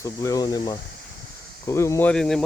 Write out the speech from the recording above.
Особливо нема. Коли в морі нема.